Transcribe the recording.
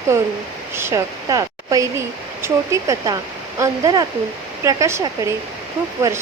करू शकतात. पहिली छोटी कथा, अंधारातून प्रकाशाकडे. खूप वर्ष.